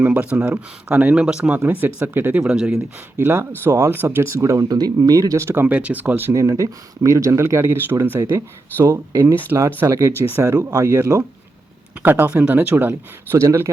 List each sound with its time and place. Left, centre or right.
0.0 s speech: centre
1.5 s speech: right
2.4 s speech: centre
2.7 s speech: right
4.7 s speech: right
5.6 s speech: centre
6.3 s speech: right
8.8 s speech: right
9.5 s speech: right
9.8 s speech: right
10.3 s speech: right
11.9 s speech: right
13.3 s speech: right